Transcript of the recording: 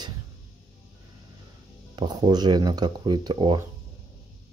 Похожее на какую-то... О!